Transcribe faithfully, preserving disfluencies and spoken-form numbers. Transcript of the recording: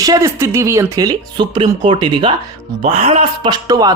ನಿಷೇಧಿಸ್ತಿದ್ದೀವಿ ಅಂತ ಹೇಳಿ supreme court ಇದೀಗ ಬಹಳ ಸ್ಪಷ್ಟವಾದ.